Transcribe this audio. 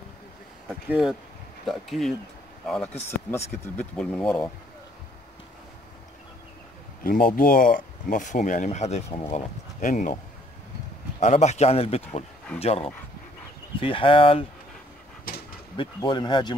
حكيت تأكيد على قصة مسكة البيتبول من ورا. الموضوع مفهوم، يعني ما حدا يفهمه غلط، انه أنا بحكي عن البيتبول مجرب. في حال بيتبول مهاجم.